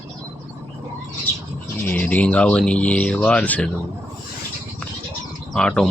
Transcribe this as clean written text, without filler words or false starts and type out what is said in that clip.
એ ring આવવાની એ વાર છે તો આટો.